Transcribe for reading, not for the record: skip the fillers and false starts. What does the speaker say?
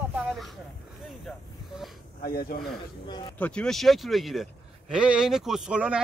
هیجان نداشته تا تیم شکل بگیره. هی عین کسخلا.